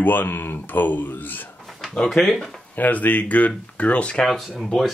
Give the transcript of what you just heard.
One pose. Okay, as the good Girl Scouts and Boy